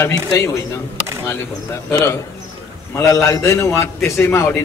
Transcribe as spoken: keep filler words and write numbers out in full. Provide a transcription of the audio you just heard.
स्वाभाविक चाहिँ होइन उहाँले भन्दा, तर मलाई लाग्दैन उहाँ त्यसैमा अडिन।